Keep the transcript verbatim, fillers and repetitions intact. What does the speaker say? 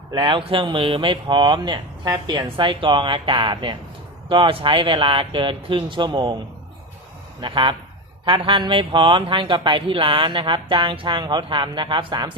แล้วเครื่องมือไม่พร้อมเนี่ยแค่เปลี่ยนไส้กรองอากาศเนี่ย ก็ใช้เวลาเกินครึ่งชั่วโมง นะครับ ถ้าท่านไม่พร้อมท่านก็ไปที่ร้านนะครับ จ้างช่างเขาทำนะครับ